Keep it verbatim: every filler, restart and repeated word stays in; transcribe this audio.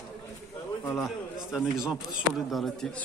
Voilà, c'est un exemple de solidarité.